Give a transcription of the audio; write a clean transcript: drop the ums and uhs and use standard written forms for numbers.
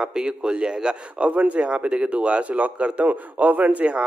पे ये खुल जाएगा। और फ्रेंड्स यहाँ पे देखिए दोबारा से लॉक करता हूँ और फ्रेंड्स यहाँ।